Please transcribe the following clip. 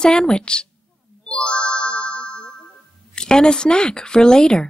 Sandwich. And a snack for later.